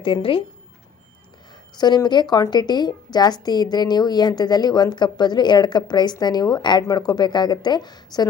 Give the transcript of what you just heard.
ರೀ. ಸೊ ನಿಮಗೆ ಕ್ವಾಂಟಿಟಿ ಜಾಸ್ತಿ ಇದ್ದರೆ ನೀವು ಈ ಹಂತದಲ್ಲಿ 1 ಕಪ್ ಬದಲು 2 ಕಪ್ ರೈಸ್ನ ನೀವು ಆ್ಯಡ್ ಮಾಡ್ಕೋಬೇಕಾಗತ್ತೆ. ಸೊ.